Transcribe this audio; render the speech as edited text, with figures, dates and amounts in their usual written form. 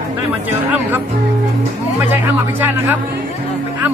ได้มาเจออ้ำครับ ไม่ใช่อ้ำอภิชาตินะครับ เป็นอ้ำ